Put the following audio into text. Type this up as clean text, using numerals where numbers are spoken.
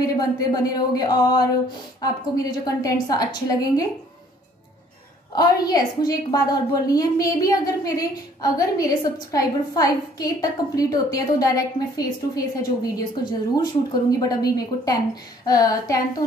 मेरे बनते बने रहोगे और आपको मेरे जो कंटेंट्स अच्छे लगेंगे। और यस, मुझे एक बात और बोलनी है, मे बी अगर मेरे सब्सक्राइबर 5K तक कंप्लीट होते हैं तो डायरेक्ट मैं face to face है जो वीडियोस को जरूर शूट करूंगी। बट अभी मेरे को 10 तो।